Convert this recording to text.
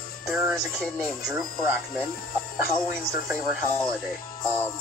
There is a kid named Drew Brackman. Halloween's their favorite holiday.